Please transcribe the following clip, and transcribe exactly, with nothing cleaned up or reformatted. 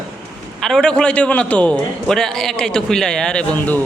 আর ওটা খোলাইতে হইব না তো, ওটা একাই তো খুলাই। আরে বন্ধু।